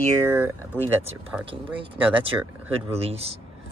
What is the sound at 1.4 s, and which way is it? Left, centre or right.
Speech, centre.